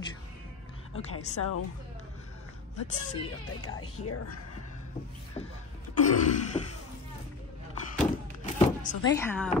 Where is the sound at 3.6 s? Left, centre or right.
Left.